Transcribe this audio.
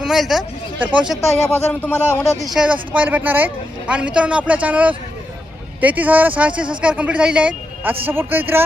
मिळेल. तर पाहू शकता, या बाजारामध्ये तुम्हाला होंडा शेळ्या जास्त पाहायला भेटणार आहेत. आणि मित्रांनो, आपल्या चॅनलवर 33,600 सबस्क्राईब कंप्लीट झालेले आहेत. असं सपोर्ट करीत राहा.